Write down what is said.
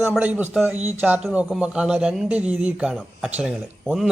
നമ്മുടെ ഈ പുസ്തകം, ഈ ചാർട്ട് നോക്കുമ്പോൾ കാണാം, രണ്ട് രീതിയിൽ കാണാം അക്ഷരങ്ങൾ. ഒന്ന്.